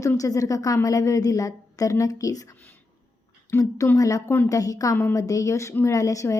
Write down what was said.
तुमच्या जर का कामाला वेळ दिला तर नक्कीच तुम्हाला कोणत्याही कामामध्ये यश मिळाल्याशिवाय.